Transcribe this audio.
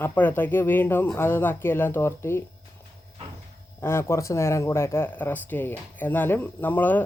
അപ്പോഴത്തേക്ക് വീണ്ടും അത് നക്കിയെല്ലാം തോർത്തി കുറച്ച് നേരം കൂടെയൊക്കെ റെസ്റ്റ് ചെയ്യും. എന്നാലും നമ്മൾ.